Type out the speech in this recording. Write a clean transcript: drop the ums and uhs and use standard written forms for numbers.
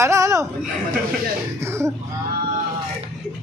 Na, ano?